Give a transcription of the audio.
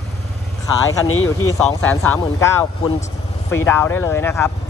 ขายคันนี้อยู่ที่ 239,000คุณฟรีดาวน์ได้เลยนะครับ